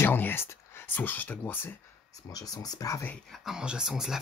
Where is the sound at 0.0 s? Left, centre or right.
Left.